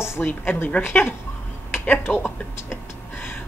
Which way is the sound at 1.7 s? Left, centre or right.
Left.